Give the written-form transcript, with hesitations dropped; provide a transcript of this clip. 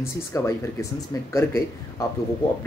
का बाइफर्केशन मैं करके आप लोगों को।